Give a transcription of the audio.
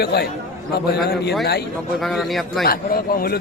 কয়। 90 ভাঙার নিয়ত নাই। 90 ভাঙার নিয়ত নাই। তারপরে কম হলেও।